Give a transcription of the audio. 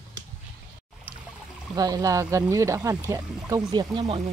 Vậy là gần như đã hoàn thiện công việc nha mọi người.